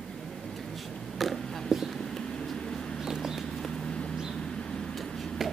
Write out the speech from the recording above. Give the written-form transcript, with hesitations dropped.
Catch. Catch.